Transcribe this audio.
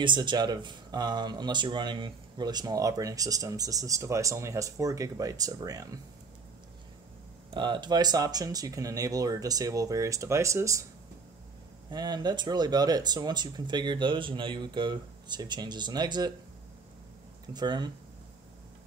Usage out of, unless you're running really small operating systems, as this device only has 4 gigabytes of RAM. Device options, you can enable or disable various devices, and that's really about it. So once you've configured those, you would go save changes and exit, confirm.